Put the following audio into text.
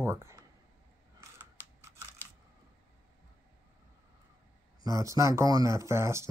Torque. Now it's not going that fast.